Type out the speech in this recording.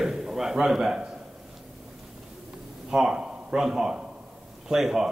All right, running backs. Hard, run hard, play hard.